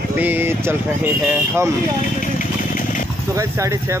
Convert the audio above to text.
पे चल रहे हैं हम। तो गाइस 6:30।